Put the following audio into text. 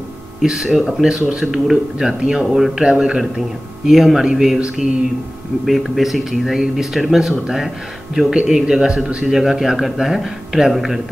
इस अपने सोर्स से दूर जाती हैं और ट्रैवल करती हैं। ये हमारी वेव्स की एक बेसिक चीज़ है। ये डिस्टर्बेंस होता है जो कि एक जगह से दूसरी जगह क्या करता है, ट्रैवल करता है।